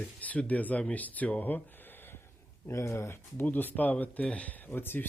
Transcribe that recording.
Сюди замість цього. Буду ставити оці.